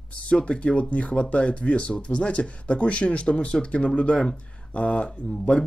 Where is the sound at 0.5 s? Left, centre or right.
Left.